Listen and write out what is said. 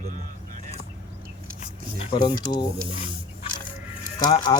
परंतु का आज?